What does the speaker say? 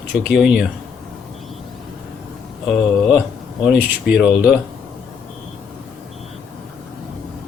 Çok iyi oynuyor. Oo, 13-1 oldu.